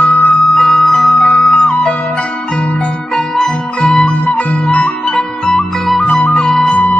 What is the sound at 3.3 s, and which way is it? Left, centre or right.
Music, centre.